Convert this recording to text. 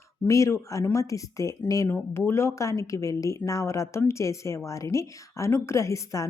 మీరు అనుమతిస్తే నేను భూలోకానికి వెళ్ళి నా వ్రతం చేసేవారిని అనుగ్రహిస్తాను.